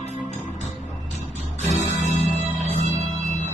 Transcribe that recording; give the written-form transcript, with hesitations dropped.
(no speech)